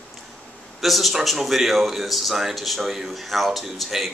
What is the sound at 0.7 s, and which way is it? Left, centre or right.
Speech, centre.